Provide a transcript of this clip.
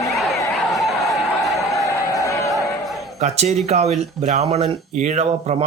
കച്ചേരിക്കാവിൽ ബ്രാഹ്മണൻ ഈഴവ.